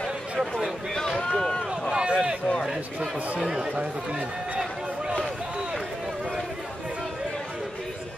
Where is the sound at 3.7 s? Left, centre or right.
Right.